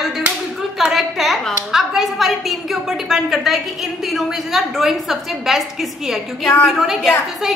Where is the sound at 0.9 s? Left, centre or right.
Centre.